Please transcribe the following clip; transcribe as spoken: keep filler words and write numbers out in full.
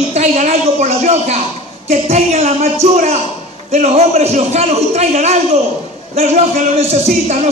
Y traigan algo por La Rioja, que tengan la machura de los hombres riojanos y traigan algo. La Rioja lo necesita, no.